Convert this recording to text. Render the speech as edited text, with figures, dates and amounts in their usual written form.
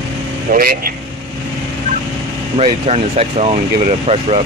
I'm ready to turn this hexa on and give it a pressure up.